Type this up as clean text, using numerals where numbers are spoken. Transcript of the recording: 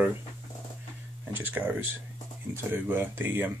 And just goes into the